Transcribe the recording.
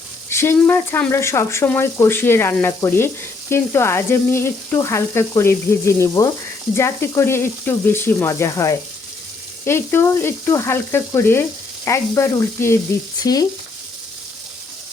শিং মাছ আমরা সব সময় কষিয়ে রান্না করি, কিন্তু আজ আমি একটু হালকা করে ভেজে নিব যাতে করে একটু বেশি মজা হয়। এই তো একটু হালকা করে একবার উল্টিয়ে দিচ্ছি।